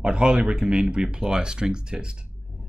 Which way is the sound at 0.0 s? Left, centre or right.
Centre.